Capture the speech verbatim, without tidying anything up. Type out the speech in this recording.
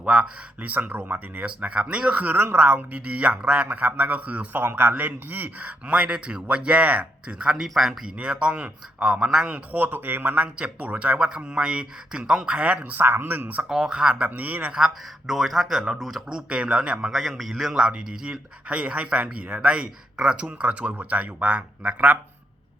ว่าลิซันโดรมาร์ติเนสนะครับนี่ก็คือเรื่องราวดีๆ อย่างแรกนะครับ นั่นก็คือฟอร์มการเล่นที่ไม่ได้ถือว่าแย่ถึงขั้นที่แฟนผีเนี่ยต้องเออมานั่งโทษตัวเองมานั่งเจ็บปวดหัวใจว่าทำไมถึงต้องแพ้ถึง สามหนึ่ง สกอร์ขาดแบบนี้นะครับ โดยถ้าเกิดเราดูจากรูปเกมแล้วเนี่ยมันก็ยังมีเรื่องราวดีๆ ที่ให้ให้แฟนผีเนี่ยได้กระชุ่มกระชวยหัวใจอยู่บ้างนะครับ